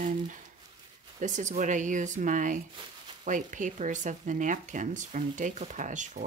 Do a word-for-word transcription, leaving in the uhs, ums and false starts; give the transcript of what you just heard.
And this is what I use my white papers of the napkins from decoupage for.